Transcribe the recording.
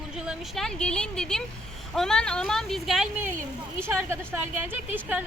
Kurcalamışlar. Gelin dedim. Aman aman biz gelmeyelim. İş arkadaşlar gelecek de iş.